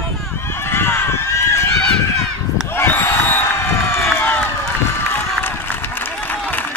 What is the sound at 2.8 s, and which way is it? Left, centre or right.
Crowd, left.